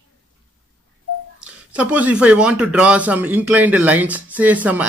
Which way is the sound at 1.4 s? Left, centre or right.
Centre.